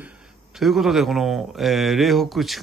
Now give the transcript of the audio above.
ということで、この、嶺北地区。